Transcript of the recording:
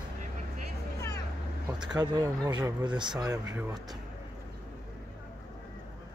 Od kad ovo može da bude sajam života?